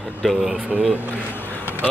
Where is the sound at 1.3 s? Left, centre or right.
Left.